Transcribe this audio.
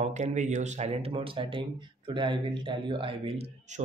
How can we use silent mode setting? Today I will tell you, I will show.